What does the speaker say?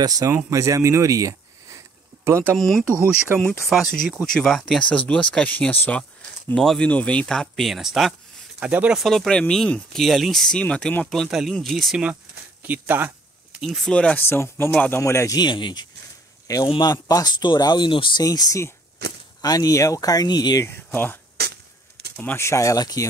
Mas é a minoria. Planta muito rústica, muito fácil de cultivar. Tem essas duas caixinhas só, R$ 9,90 apenas, tá? A Débora falou pra mim que ali em cima tem uma planta lindíssima que tá em floração. Vamos lá dar uma olhadinha, gente. É uma Pastoral Inocência Aniel Carnier, ó. Vamos achar ela aqui.